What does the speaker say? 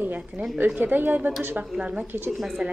Heyətinin ölkədə yay və qış vaxtlarına keçid məsələsi.